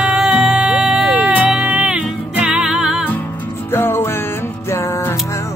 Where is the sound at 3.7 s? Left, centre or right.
Left.